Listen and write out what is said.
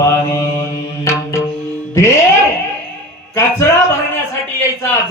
देव कचरा भरण्यासाठी यायचा.